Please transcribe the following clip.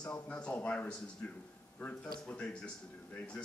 And that's all viruses do. That's what they exist to do. They exist.